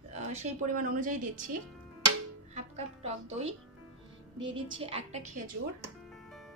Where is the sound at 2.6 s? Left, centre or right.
Right.